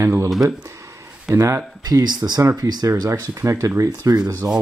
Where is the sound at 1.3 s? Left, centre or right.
Right.